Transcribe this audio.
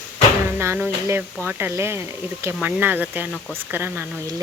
ನಾನು ಇಲ್ಲೇ ಪಾಟಲ್ಲೇ ಇದಕ್ಕೆ ಮಣ್ಣಾಗುತ್ತೆ ಅನ್ನೋಕ್ಕೋಸ್ಕರ ನಾನು ಇಲ್ಲೇ.